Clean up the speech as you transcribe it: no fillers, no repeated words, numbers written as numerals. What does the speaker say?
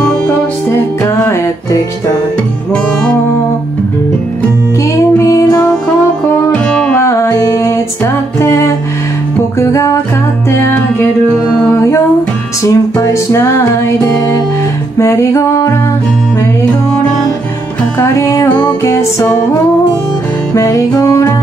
として帰ってきた日も、君の心はいつだって僕が分かってあげるよ。心配しないで。メリーゴーランメリーゴーラン、明かりを消そう。メリーゴーラン。